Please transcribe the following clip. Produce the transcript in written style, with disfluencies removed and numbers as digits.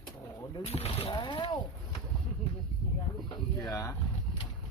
โอ้ดึงอีกแล้ว เกียร์